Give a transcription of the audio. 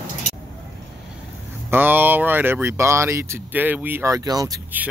All right, everybody. Today we are going to check